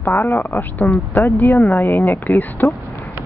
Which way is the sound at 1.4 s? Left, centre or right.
Left.